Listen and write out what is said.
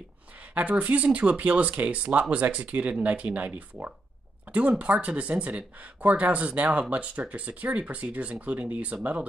After refusing to appeal his case, Lott was executed in 1994. Due in part to this incident, courthouses now have much stricter security procedures, including the use of metal